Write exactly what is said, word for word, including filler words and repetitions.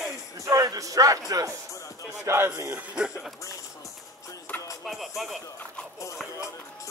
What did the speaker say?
You're starting to distract us. Disguising it. Five up, five up.